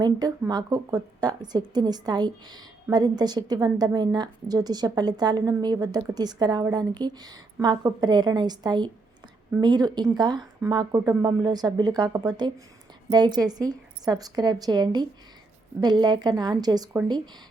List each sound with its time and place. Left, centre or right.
0.0 s a woman's voice: centre